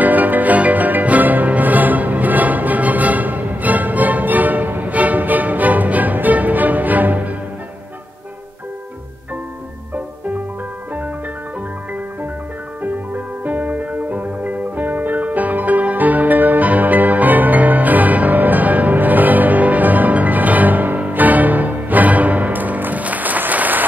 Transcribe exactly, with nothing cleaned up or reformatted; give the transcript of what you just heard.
(no speech)